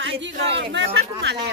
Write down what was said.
Mé pakumale.